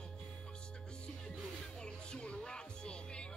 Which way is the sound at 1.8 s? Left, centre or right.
Left.